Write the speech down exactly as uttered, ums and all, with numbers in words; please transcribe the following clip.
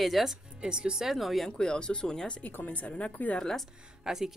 Ellas es que ustedes no habían cuidado sus uñas y comenzaron a cuidarlas, así que